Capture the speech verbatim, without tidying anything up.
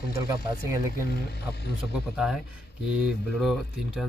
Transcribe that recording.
Quintal का passing है, लेकिन आप सबको पता है कि बोलेरो तीन टन।